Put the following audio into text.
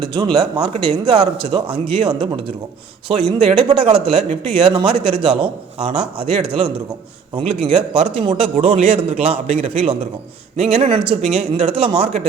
ஜூனில் market எங்கே ஆரம்பிச்சதோ அங்கேயே வந்து முடிஞ்சிருக்கும். ஸோ இந்த இடைப்பட்ட காலத்தில் நிஃப்டி ஏறின மாதிரி தெரிஞ்சாலும் ஆனால் அதே இடத்துல இருந்திருக்கும். உங்களுக்கு இங்கே பருத்தி மூட்டை குடோன்லேயே இருந்திருக்கலாம் அப்படிங்கிற ஃபீல் வந்திருக்கும். நீங்கள் என்ன நினச்சிருப்பீங்க, இந்த இடத்துல மார்க்கெட்டு